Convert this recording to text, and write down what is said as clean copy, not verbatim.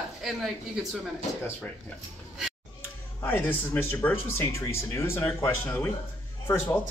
And you could swim in it too. That's right, yeah. Hi, this is Mr. Birch with St. Theresa News and our question of the week. First of all,